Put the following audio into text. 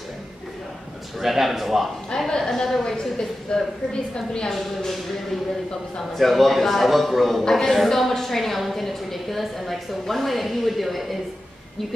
Because that happens a lot. I have another way too, because the previous company I was with was really, really focused on LinkedIn. See, I love this. I love guerrilla warfare. I got so much training on LinkedIn, it's ridiculous. And like, so one way that he would do it is you could.